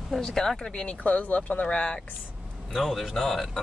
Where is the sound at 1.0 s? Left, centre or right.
Left.